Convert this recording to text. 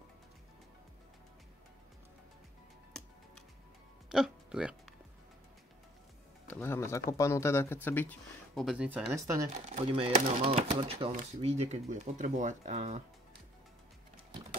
Ja, tu je. To necháme zakopanú teda, keď chce byť. Vôbec nič sa jej nestane. Hodíme jej jedného malého cvrčka, ona si vyjde, keď bude potrebovať a...